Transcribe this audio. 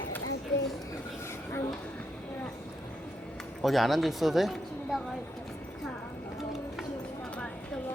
어디 안 앉아 있어도 돼?